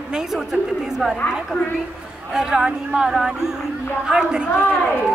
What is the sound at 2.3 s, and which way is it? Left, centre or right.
Speech, centre.